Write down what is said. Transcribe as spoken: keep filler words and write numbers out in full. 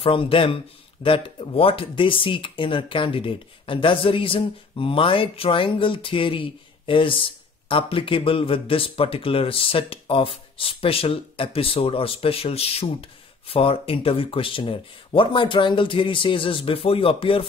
From them that what they seek in a candidate. And that's the reason my triangle theory is applicable with this particular set of special episode or special shoot for interview questionnaire. What my triangle theory says is, before you appear